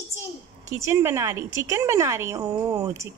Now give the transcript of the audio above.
Kitchen बना रही, chicken बना रही। ओ।